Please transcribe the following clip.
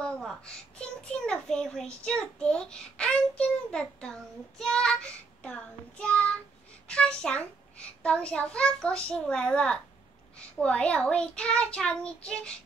了，轻轻地飞回树顶，安静地等着，等着。他想，等小花狗醒来了，我要为它唱一支。